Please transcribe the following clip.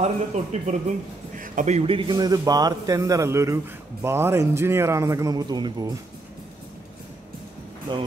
ബാറിന്റെ തൊട്ടിപ്പുറത്തും. അപ്പോൾ ഇവിടെ ഇരിക്കുന്നത് ബാർ ടെൻഡർ അല്ല, ഒരു ബാർ എഞ്ചിനീയർ ആണെന്നൊക്കെ നമുക്ക് തോന്നിപ്പോകും.